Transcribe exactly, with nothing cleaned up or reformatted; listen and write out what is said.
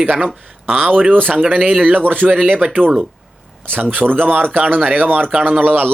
കാരണം ആ ഒരു സംഘടനയിലുള്ള കുറച്ച് പേരല്ലേ പറ്റുള്ളൂ. സ്വർഗമാർക്കാണ് നരകമാർക്കാണെന്നുള്ളത്.